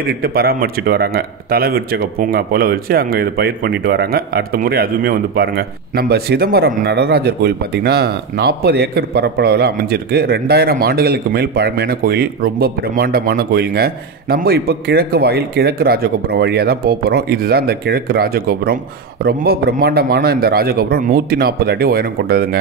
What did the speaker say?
பயிரிட்டு பராமரிச்சுட்டு வராங்க. தலை விருட்சக பூங்கா போல் வச்சு அங்கே இதை பயிர் பண்ணிட்டு வராங்க. அடுத்த முறை அதுவுமே வந்து பாருங்கள். நம்ம சிதம்பரம் நடராஜர் கோயில் பார்த்திங்கன்னா 40 ஏக்கர் பரப்பளவில் அமைஞ்சிருக்கு. 2000 ஆண்டுகளுக்கு மேல் பழமையான கோயில், ரொம்ப பிரம்மாண்டமான கோயிலுங்க. நம்ம இப்போ கிழக்கு வாயில் கிழக்கு ராஜகோபுரம் வழியாக தான் போக போகிறோம். இதுதான் இந்த கிழக்கு ராஜகோபுரம். ரொம்ப பிரம்மாண்டமான இந்த ராஜகோபுரம் 140 அடி உயரம் கொண்டதுங்க.